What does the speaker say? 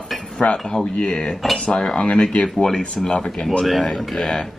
Throughout the whole year, so I'm going to give Wally some love again today. Okay. Yeah.